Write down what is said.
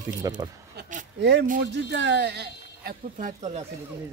ব্যাপার। এই মসজিদটা 1 ফুট 5 তলে আছে।